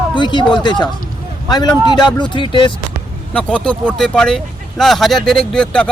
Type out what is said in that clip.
তুই কি বলতে চাস? আমি বললাম TW3 test না কত পড়তে পারে, না হাজার দেড়েক দুয়েক টাকা।